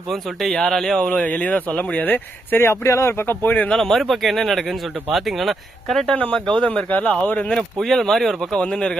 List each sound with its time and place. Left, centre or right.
0.1 s speech: centre
0.9 s speech: centre
1.2 s speech: left
2.6 s speech: left
3.2 s speech: left
3.8 s speech: centre
6.3 s speech: centre
6.8 s speech: left
7.8 s speech: centre
8.6 s speech: centre